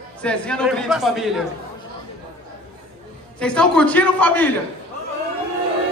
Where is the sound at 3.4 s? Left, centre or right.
Centre.